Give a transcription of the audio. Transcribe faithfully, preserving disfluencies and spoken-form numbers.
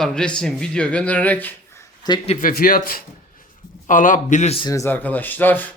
Resim, video göndererek teklif ve fiyat alabilirsiniz arkadaşlar.